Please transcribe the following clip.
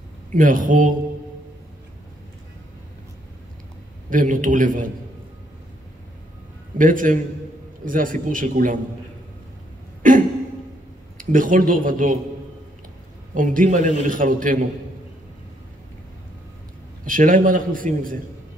מאחור, והם נותרו לבד. בעצם זה הסיפור של כולנו. בכל דור ודור עומדים עלינו לכלותנו. השאלה היא מה אנחנו עושים עם זה.